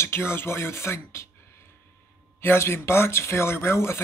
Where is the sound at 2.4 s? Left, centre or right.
Left.